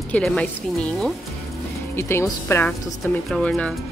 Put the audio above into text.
Que ele é mais fininho. E tem os pratos também pra ornar.